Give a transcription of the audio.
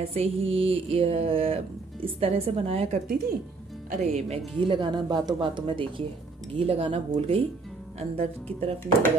ऐसे ही इस तरह से बनाया करती थी। अरे मैं घी लगाना बातों बातों में देखिए घी लगाना भूल गई, अंदर की तरफ नहीं लगा।